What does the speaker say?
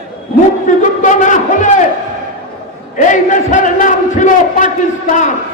মুক্তিযুদ্ধ না হলে এই দেশের নাম ছিল পাকিস্তান।